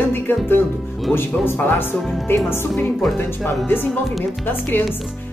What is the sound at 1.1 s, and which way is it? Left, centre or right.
Speech, left.